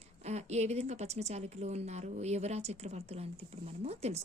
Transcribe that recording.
ఏ విధంగా పశ్చిమ చాళుక్యులు ఉన్నారు, ఎవరా చక్రవర్తులు అనేది ఇప్పుడు మనము తెలుసుకుందాం.